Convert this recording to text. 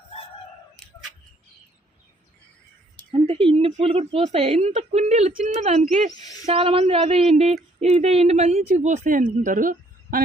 అంటే ఇన్ని పూలు కూడా పూస్తాయి ఇంత కుండీలు చిన్నదానికి. చాలామంది అదేయండి ఇదేయండి మంచిగా పూస్తాయి అంటుంటారు.